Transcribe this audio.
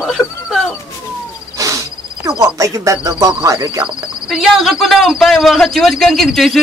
Ñuqaqa waqarusaq. Pero yanqakunawan pay waqachiwachkankiku chay.